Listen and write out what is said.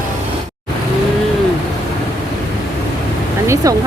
อันนี้ส่ง